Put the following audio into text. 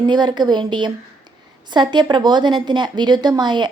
എന്നിവർക്ക് വേണ്ടിയും സത്യപ്രബോധനത്തിന് വിരുദ്ധമായ.